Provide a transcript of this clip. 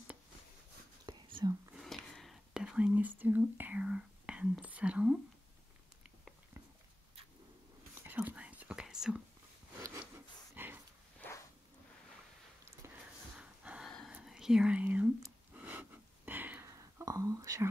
Okay, so definitely needs to air and settle. It feels nice. Okay, so here I am, all sharp.